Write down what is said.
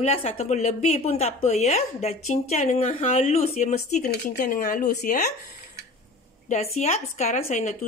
Ulas ataupun lebih pun tak apa ya. Dah cincang dengan halus ya, mesti kena cincang dengan halus ya. Dah siap, sekarang saya nak